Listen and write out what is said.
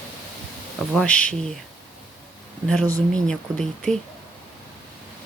Ваші нерозуміння, куди йти.